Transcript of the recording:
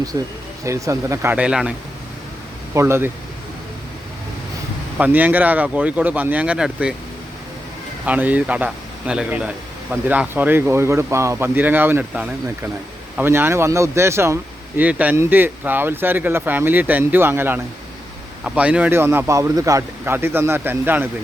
Sales നടത്തുന്ന കടയിലാണ് ഇപ്പോൾ ഉള്ളത്. പന്നിയങ്കര, കോഴിക്കോട് പന്നിയങ്കരന്റെ അടുത്ത് ആണ് ഈ കട നിലകൊള്ളുന്നത്. കോഴിക്കോട് പന്തീരങ്കാവിനടുത്താണ് നിൽക്കുന്നത്. അപ്പോൾ ഞാൻ വന്ന ഉദ്ദേശം ഈ ടെൻറ്റ്, ട്രാവൽസുകാർക്കുള്ള ഫാമിലി ടെൻറ്റ് വാങ്ങലാണ്. അപ്പോൾ അതിന് വേണ്ടി വന്ന. അപ്പോൾ അവിടുന്ന് കാട്ടി തന്ന ടെൻറ്റാണിത്.